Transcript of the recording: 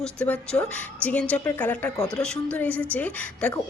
বুঝতে পারছো চিকেন চপের কালারটা কতটা সুন্দর এসেছে। দেখো।